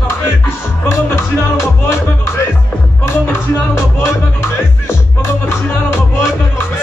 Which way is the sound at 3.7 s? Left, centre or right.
Left.